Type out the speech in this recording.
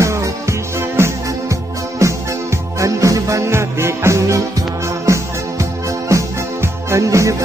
Andin bana de angni. Andin.